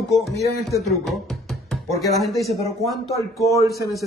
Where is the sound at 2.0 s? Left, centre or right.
Centre.